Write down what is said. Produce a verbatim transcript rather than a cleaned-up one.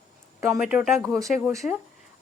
টমেটোটা ঘষে ঘষে।